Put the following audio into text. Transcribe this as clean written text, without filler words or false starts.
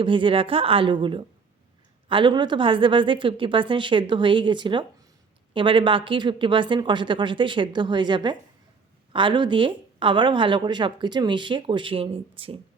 ভেজে রাখা আলুগুলো। আলুগুলো তো ভাজতে ভাজতে 50% সেদ্ধ হয়েই গেছিলো। এবারে বাকি 50% কষাতে কষাতে সেদ্ধ হয়ে যাবে। আলু দিয়ে আবারও ভালো করে সব কিছু মিশিয়ে কষিয়ে নিচ্ছি।